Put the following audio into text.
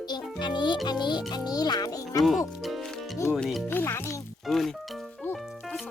เองอันนี้หลานเองนะ อู้ นี่ อู้นี่ นี่หลานเอง อู้นี่ อู้ไม่ส